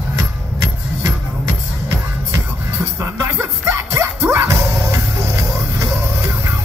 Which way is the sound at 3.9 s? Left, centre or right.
Right.